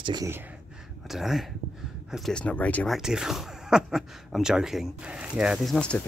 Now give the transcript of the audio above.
Sticky. I don't know. Hopefully it's not radioactive. I'm joking. Yeah, these must have